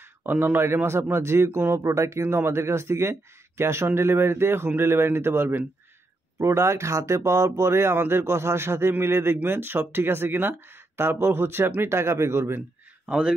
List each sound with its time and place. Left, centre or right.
0.2 s speech: right
1.8 s speech: right
2.2 s speech: right
6.4 s speech: right